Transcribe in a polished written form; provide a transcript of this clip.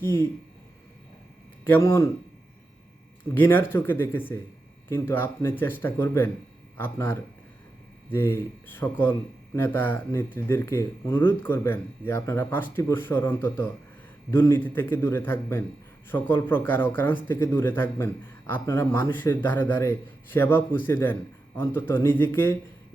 কি কেমন ঘৃণার চোখে দেখেছে। কিন্তু আপনি চেষ্টা করবেন, আপনার যে সকল নেতা নেত্রীদেরকে অনুরোধ করবেন যে আপনারা 5টি বৎসর অন্তত দুর্নীতি থেকে দূরে থাকবেন, সকল প্রকার অকারেন্স থেকে দূরে থাকবেন, আপনারা মানুষের ধারে ধারে সেবা পৌঁছে দেন, অন্তত নিজেকে।